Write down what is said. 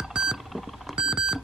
(no speech)